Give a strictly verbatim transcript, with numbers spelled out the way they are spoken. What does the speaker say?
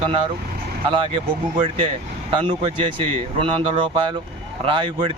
అలాగే బొగ్గు కొడితే టన్నుకు వచ్చేసి రెండు వందల రూపాయలు, రాయి కొడితే.